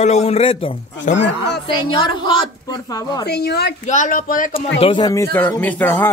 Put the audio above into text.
Solo un reto. Somos... Señor Hot, por favor. Señor. Yo hablo poder como. Entonces, Mr. Hot.